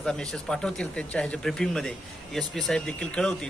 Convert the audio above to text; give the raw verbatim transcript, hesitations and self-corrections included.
Message पाठवतील त्यांच्या ह्याच्या ब्रिफिंगमध्ये एस पी साहेब देखील कळवतील.